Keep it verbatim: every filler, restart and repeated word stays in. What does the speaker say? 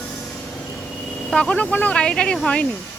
তখনও কোনো গাড়ি টাড়ি হয়নি।